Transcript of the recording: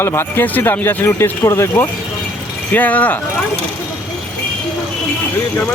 তাহলে ভাত খেয়ে এসেছি তো, আমি যাচ্ছি একটু টেস্ট করে দেখবো। ঠিক আছে কাকা।